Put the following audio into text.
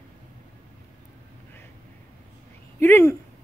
You didn't.